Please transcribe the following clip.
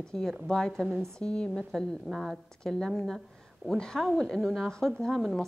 كثير، فيتامين سي مثل ما تكلمنا، ونحاول انه ناخذها من.